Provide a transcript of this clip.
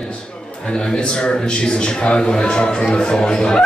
And I miss her, and she's in Chicago, and I talk to her on the phone, but.